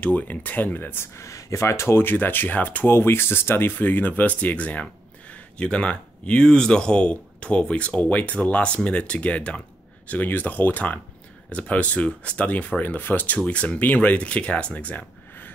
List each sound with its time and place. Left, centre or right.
0.0 s speech: left
1.1 s speech: left
2.0 s speech: left
2.9 s speech: left
13.5 s speech: left